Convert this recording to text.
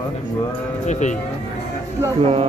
Dua. TV. Dua.